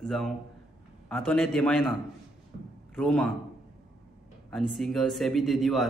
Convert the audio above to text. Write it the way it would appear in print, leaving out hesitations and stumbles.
जावं आंतोनेत दे मायना, रोमा आनी सिंगर सेबी दे दिवार.